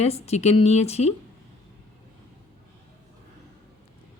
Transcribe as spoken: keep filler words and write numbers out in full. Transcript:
Chicken নিয়েছি।